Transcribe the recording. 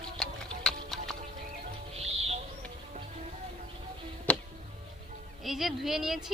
এই যে ধুয়ে নিয়েছি।